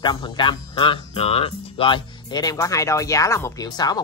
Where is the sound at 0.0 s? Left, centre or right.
Centre.